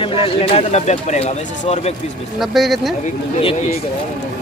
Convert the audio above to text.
लेना है तो 90 का पड़ेगा, वैसे 100 रुपये का पीस बेचते हैं। 90 के कितने? एक पीस।